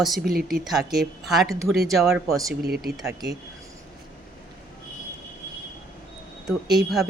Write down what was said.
Possibility থাকে, ফাট ধরে যাওয়ার পসিবিলিটি থাকে। তো এইভাবে।